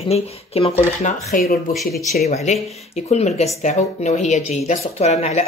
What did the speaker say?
يعني كيما نقولوا حنا خيروا ال boucher اللي تشريو عليه يكون المرقاز تاعو نوعية جيدة، surtout رانا على.